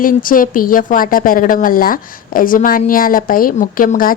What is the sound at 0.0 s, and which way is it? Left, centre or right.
Speech, left.